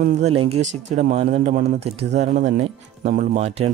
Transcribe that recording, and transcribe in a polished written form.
എന്നത് ലൈംഗിക ശക്തിയുടെ മാനദണ്ഡമാണെന്ന തെറ്റിദ്ധാരണ തന്നെ നമ്മൾ മാറ്റേണ്ടതുണ്ട്.